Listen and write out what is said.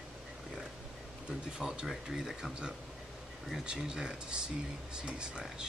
We got the default directory that comes up. We're going to change that to C, C slash.